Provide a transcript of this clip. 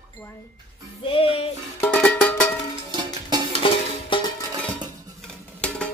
Y, Z.